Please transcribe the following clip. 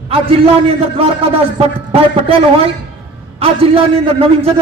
આ જિલ્લાની અંદર દ્વારકાદાસ ભાઈ પટેલ હોય, આ જિલ્લાની અંદર નવીનચંદ્ર.